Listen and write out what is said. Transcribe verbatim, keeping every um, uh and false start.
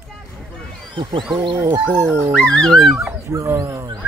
Oh, nice job.